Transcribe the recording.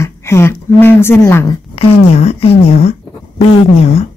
Hạt mang gen lặn A nhỏ A nhỏ, B nhỏ.